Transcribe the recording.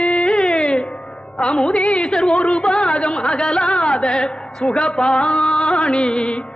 அமுதீசர் ஒரு பாகம் அகலாத சுகபாணி.